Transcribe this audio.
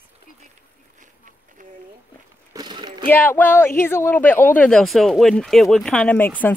Too big for people. You know what I mean? Yeah, well, he's a little bit older though, so it would kind of make sense.